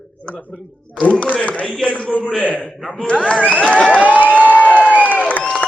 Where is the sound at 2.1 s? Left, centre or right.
Left.